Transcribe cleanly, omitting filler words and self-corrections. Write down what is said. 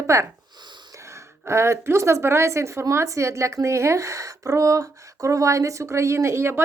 Тепер плюс назбирається інформація для книги про коровайниць України. І я бачу,